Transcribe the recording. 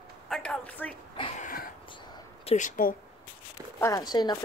I can't see. Too small. I can't see nothing.